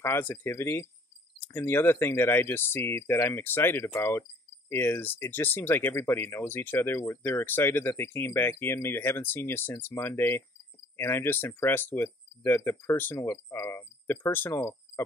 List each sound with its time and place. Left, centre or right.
0.0 s speech: left